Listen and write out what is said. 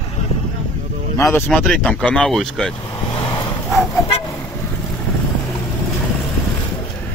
Надо смотреть, там канаву искать.